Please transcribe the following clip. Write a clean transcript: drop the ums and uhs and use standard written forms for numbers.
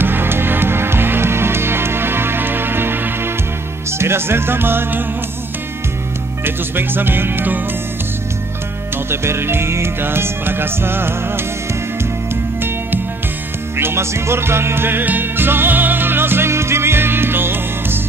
Serás del tamaño de tus pensamientos, no te permitas fracasar. Lo más importante son los sentimientos.